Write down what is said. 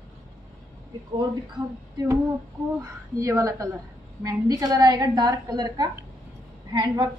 एक और दिखा देती हूँ आपको, ये वाला कलर मेहंदी कलर आएगा, डार्क कलर का, हैंडवर्क।